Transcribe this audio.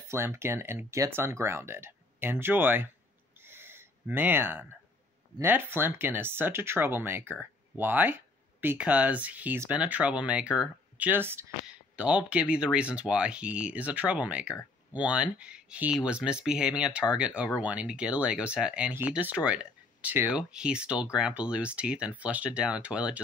Flemkin and gets ungrounded. Enjoy. Man, Ned Flemkin is such a troublemaker. Why? Because he's been a troublemaker. I'll give you the reasons why he is a troublemaker. One, he was misbehaving at Target over wanting to get a Lego set, and he destroyed it. Two, he stole Grandpa Lou's teeth and flushed it down a toilet.